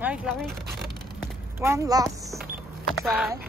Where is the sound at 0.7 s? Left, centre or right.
Right.